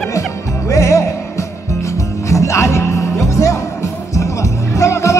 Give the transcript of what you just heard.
왜? 아니, 여보세요? 잠깐만. 가만.